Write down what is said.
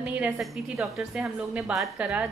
नहीं रह सकती थी, डॉक्टर से हम लोग ने बात करा।